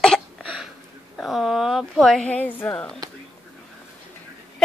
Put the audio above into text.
Oh, poor Hazel.